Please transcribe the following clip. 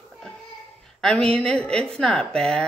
I mean, it's not bad.